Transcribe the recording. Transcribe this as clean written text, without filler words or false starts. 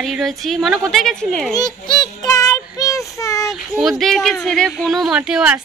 দাঁড়িয়ে রয়েছি। মনে কোথায় গেছিলে? ওদেরকে ছেড়ে কোনো মতেও।